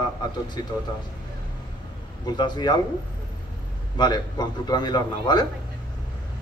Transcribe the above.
A tots i totes. Voldràs dir alguna cosa? Vale, quan proclami l'Arnau, vale?